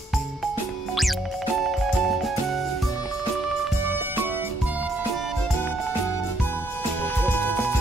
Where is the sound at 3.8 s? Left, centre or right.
Right.